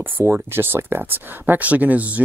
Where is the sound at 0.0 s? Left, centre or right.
Right.